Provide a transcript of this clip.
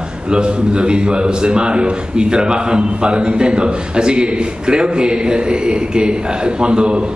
los videojuegos de Mario y trabajan para Nintendo. Así que creo que cuando